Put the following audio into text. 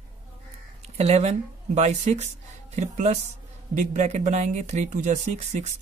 11/6, फिर plus big bracket बनाएंगे, 3 2 जा 6, 6।